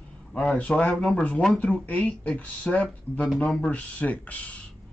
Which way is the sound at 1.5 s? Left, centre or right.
Centre.